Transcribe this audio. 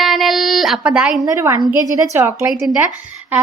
Channel. അപ്പോൾ ദാ ഇന്നൊരു 1 kgയുടെ ചോക്ലേറ്റിന്റെ